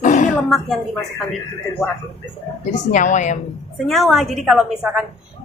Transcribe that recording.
Ini lemak yang dimasukkan di tubuh aku. Jadi senyawa ya, Mi? Senyawa. Jadi kalau misalkan